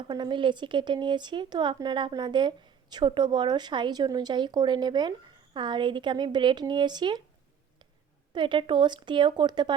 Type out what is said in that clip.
এখন আমি লেচি কেটে নিয়েছি, তো আপনারা আপনাদের ছোট বড় সাইজ অনুযায়ী করে নেবেন। আর এইদিকে আমি ব্রেড নিয়েছি, তো এটা টোস্ট দিয়েও করতে পারেন।